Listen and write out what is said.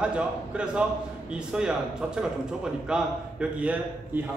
하죠. 그래서 이 서해안 자체가 좀 좁으니까 여기에 이